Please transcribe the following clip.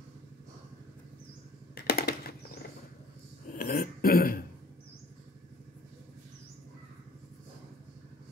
(no speech)